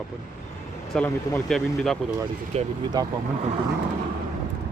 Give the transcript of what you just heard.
आपण. चला, मी तुम्हाला कॅबिन बी दाखवतो गाडीचं. कॅबिन बी दाखवा म्हणता तुम्ही.